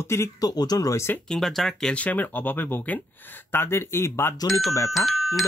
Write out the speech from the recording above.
অতিরিক্ত ওজন রয়েছে কিংবা যারা ক্যালসিয়ামের অভাবে ভোগেন তাদের এই বাতজনিত ব্যথা কিংবা